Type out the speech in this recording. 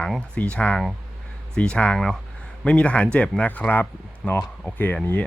งซีชาง ซีชางเนาะไม่มีทหารเจ็บนะครับเนาะโอเค อันนี้